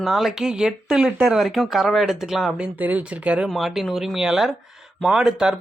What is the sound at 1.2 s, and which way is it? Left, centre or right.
Speech, centre.